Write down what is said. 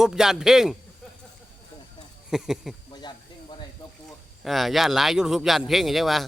บย่านเพลง บ่ย่านเพลงบ่ได้ตัวปู ย่านหลาย ยูทูบย่านเพลงจังว่า